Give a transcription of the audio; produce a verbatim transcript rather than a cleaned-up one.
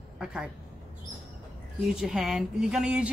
Okay. Use your hand. You're gonna use